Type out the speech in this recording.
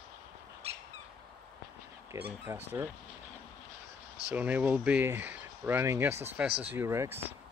Getting faster. Soon he will be running just as fast as you, Rex.